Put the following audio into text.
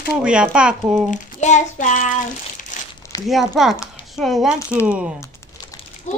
We are back, oh. Yes, ma'am. We are back. So I want to.